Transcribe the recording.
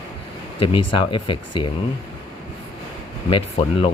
จะมี Sound Effect เสียง เม็ดฝนลง